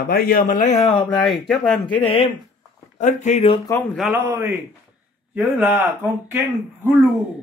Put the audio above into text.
Bây giờ mình lấy hai hộp này chụp hình kỷ niệm. Ít khi được con gà lôi chứ là con kangaroo.